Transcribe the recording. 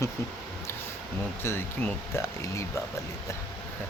মুখটা দেখি, মুখটা ইলি বাবা লিতা।